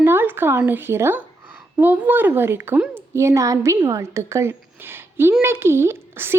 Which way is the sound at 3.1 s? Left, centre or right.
Right.